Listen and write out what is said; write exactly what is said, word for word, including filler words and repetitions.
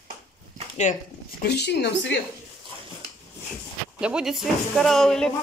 Э, включи нам свет. Да будет свет коралловый.